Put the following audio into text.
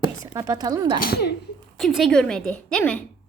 Neyse, kapatalım da. Kimse görmedi, değil mi?